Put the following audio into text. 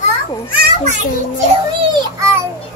Oh.